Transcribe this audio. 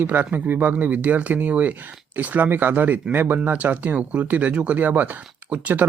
પ્રાથમિક વિભાગની વિદ્યાર્થીનીઓએ ઇસ્લામિક આધારિત "મેં બનના ચાહતી હું" કૃતિ રજૂ કર્યા બાદ ઉચ્ચતર.